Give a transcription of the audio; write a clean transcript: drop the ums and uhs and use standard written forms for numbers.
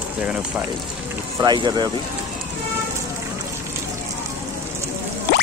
They're gonna fry कर रहे हैं अभी।